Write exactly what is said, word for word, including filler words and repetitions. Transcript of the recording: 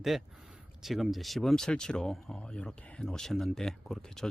지금 이제 시범 설치로 어, 이렇게 해 놓으셨는데 그렇게.